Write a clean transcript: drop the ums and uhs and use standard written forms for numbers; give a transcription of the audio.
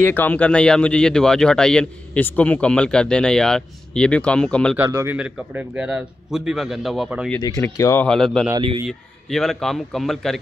ये काम करना यार, मुझे ये दीवार जो हटाई है इसको मुकम्मल कर देना यार, ये भी काम मुकम्मल कर दो। अभी मेरे कपड़े वगैरह खुद भी मैं गंदा हुआ पड़ा हूँ, ये देखें क्या हालत बना ली हुई है। ये वाला काम मुकम्मल कर।